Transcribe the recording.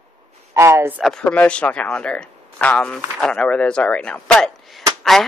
as a promotional calendar. I don't know where those are right now, but I